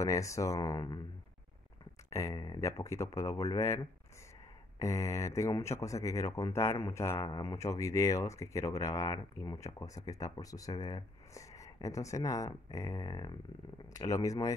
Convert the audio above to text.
Con eso de a poquito puedo volver. Tengo muchas cosas que quiero contar, muchos videos que quiero grabar y muchas cosas que está por suceder. Entonces nada, lo mismo.